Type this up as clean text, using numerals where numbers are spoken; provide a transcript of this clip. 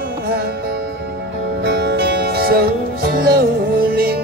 So slowly.